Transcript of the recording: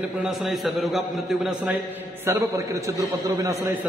प्रणाशनाय सर्वरोगाप मृत्यु विनाशनाय सर्व प्रकृति छिद्र विनाशनाय।